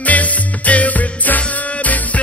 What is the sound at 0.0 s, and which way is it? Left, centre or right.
Music, left.